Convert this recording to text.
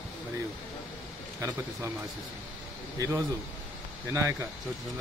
మరియు గణపతి స్వామి ఆశీస్సులు. ఈరోజు వినాయక చవితి.